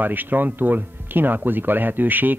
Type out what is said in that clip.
Strandtól kínálkozik a lehetőség,